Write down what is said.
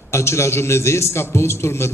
Același dumnezeiesc apostol.